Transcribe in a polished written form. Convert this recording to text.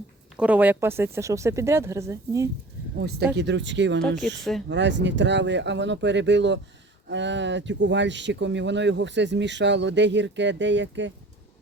Корова як пасеться, що все підряд гризе? Ні. Ось такі дручки, воно ж так і це. Різні трави, а воно перебило тюкувальщиком, і воно його все змішало, де гірке, де яке.